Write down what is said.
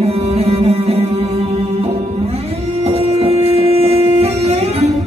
(no speech)